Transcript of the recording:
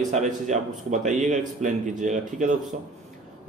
ये सारी चीज़ें आप उसको बताइएगा, एक्सप्लेन कीजिएगा, ठीक है दोस्तों।